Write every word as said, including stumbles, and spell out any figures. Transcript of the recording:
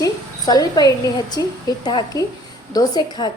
ಸ್ವಲ್ಪ ಎಣ್ಣೆ ಹಚ್ಚಿ ಹಿಟ್ಟು ಹಾಕಿ ದೋಸೆಗೆ ಹಾಕಿ.